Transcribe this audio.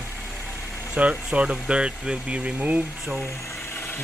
Sort of dirt will be removed. So.